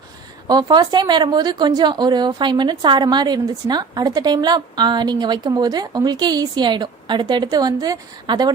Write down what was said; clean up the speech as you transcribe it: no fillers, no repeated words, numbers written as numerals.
First time ஏறும்போது கொஞ்சம் ஒரு 5 மினிட்ஸ் ஆற மாதிரி இருந்துச்சுன்னா அடுத்த டைம்லாம் நீங்கள் வைக்கும்போது உங்களுக்கே ஈஸி ஆகிடும். அடுத்தடுத்து வந்து அதை விட.